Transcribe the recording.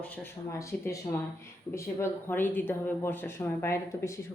বর্ষার সময়, শীতের সময় বেশিরভাগ ঘরেই দিতে হবে বর্ষার সময়, বাইরে তো বেশি।